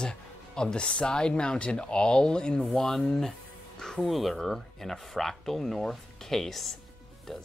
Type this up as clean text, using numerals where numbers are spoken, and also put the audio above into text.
Of the side-mounted all-in-one cooler in a Fractal North case does